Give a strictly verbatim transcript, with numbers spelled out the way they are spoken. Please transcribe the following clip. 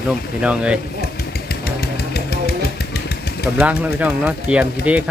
นุ่มพี่น้องเอ้ย กำลังเนาะพี่น้องเนาะเตรียมสิเด้.